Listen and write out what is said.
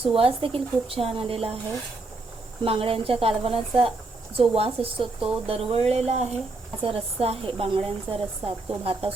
सुवास देखील खूप छान आलेला आहे. बांगड्यांच्या कालवणाचा जो वास असतो तो दरवळलेला आहे. असा रस्सा आहे बांगड्यांचा रस्सा, तो भाता.